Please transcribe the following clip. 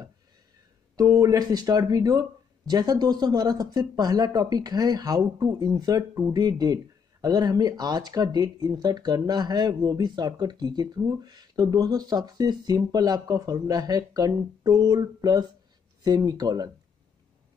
तो let's start video. जैसा दोस्तों हमारा सबसे पहला टॉपिक है how to insert today date. अगर हमें आज का डेट इंसर्ट करना है वो भी शॉर्टकट की के थ्रू, तो दोस्तों सबसे सिंपल आपका फॉर्मूला है control plus semicolon.